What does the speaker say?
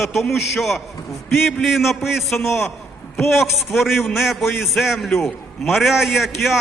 Тому що в Біблії написано: Бог створив небо і землю, моря і океан.